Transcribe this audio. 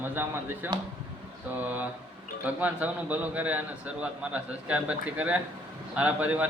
મજામાં જશો. તો ભગવાન સૌનું ભલું કરે અને શરૂઆત મારા સબસ્ક્રાઈબરથી કરે, મારા પરિવાર.